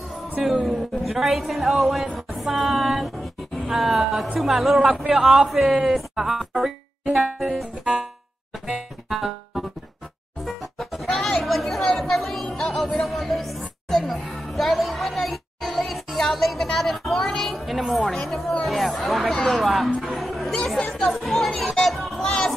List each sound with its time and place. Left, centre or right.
0.7 s speech: centre
2.1 s a sound: centre
3.5 s a man's voice: centre
7.3 s speech: centre
7.8 s music: centre
11.1 s chatter: centre
12.5 s speech: centre
22.2 s chatter: centre